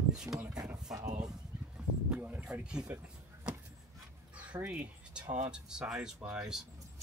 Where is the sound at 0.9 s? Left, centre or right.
Right.